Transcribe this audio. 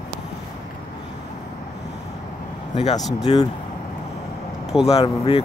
They got some dude pulled out of a vehicle.